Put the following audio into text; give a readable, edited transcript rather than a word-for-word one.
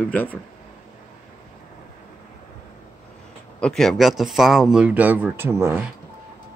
Moved over. Okay, I've got the file moved over to my